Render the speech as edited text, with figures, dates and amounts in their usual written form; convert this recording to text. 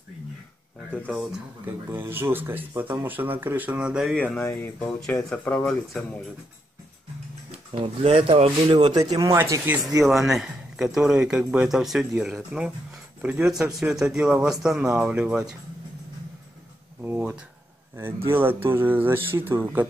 Вот эта вот как бы жесткость, потому что на крышу надави, она и получается провалиться может. Вот для этого были вот эти матики сделаны, которые как бы это все держат. Ну, придется все это дело восстанавливать. Вот. Делать тоже защиту.